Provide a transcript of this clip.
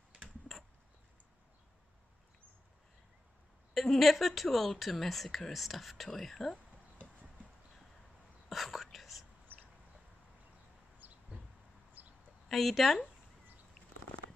Never too old to massacre a stuffed toy, huh? Oh, goodness. Are you done?